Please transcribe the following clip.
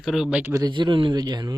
કરું, બાકી બધા જીરું નીંદવા ગયા.